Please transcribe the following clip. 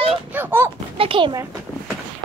Oh, the camera.